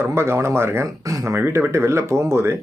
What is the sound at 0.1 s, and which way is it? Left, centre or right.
Speech, right.